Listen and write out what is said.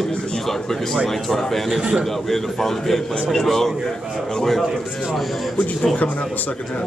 And use our quickness and length to our advantage, and we ended up following the game plan pretty well and got a win. What did you do coming out in the second half?